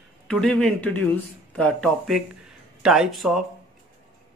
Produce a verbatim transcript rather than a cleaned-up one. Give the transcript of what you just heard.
Today we introduce the topic types of